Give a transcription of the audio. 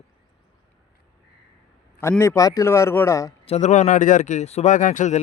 అన్ని పార్టీల వారు కూడా చంద్రబాబు నాయుడు గారికి శుభాకాంక్షలు.